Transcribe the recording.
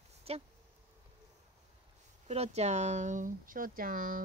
じゃん。クロちゃん、しょうちゃん。